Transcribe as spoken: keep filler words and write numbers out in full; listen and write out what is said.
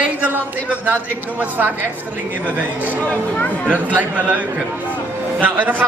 Nederland in beweging. Nou, ik noem het vaak Efteling in beweging. Dat lijkt me leuker. Nou, en dan gaan